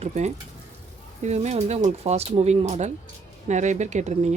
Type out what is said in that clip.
இருப்பேன். இதுவுமே வந்து உங்களுக்கு fast moving model. நிறைய பேர் கேட்டிருந்தீங்க.